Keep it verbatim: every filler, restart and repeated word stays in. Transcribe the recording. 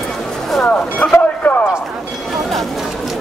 Stajka!